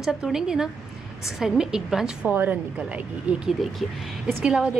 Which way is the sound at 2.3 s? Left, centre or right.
Right.